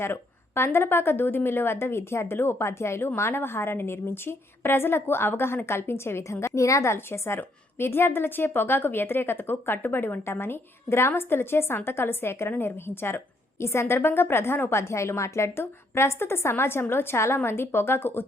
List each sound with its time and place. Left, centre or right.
0.0 s a woman's voice: left
6.9 s a woman's voice: left